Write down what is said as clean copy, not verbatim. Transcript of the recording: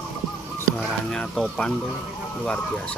Suaranya Topan tuh luar biasa.